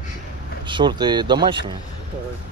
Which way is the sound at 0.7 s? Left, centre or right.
Centre.